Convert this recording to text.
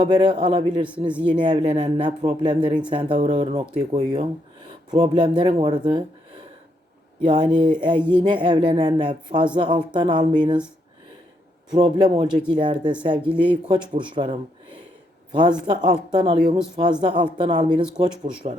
Haberi alabilirsiniz yeni evlenenler. Problemlerin sen de ağır ağır noktaya koyuyorsun. Problemlerin vardı. Yani yeni evlenenler fazla alttan almayınız. Problem olacak ileride sevgili koç burçlarım. Fazla alttan alıyorsunuz, fazla alttan almayınız koç burçlarım.